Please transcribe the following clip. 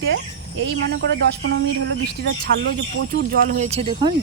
এই মনে করো 10-15 মিনিট হলো বৃষ্টিটা ছাড়লো, যে প্রচুর জল হয়েছে দেখুন।